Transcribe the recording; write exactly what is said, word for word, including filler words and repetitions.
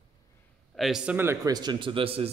A similar question to this is,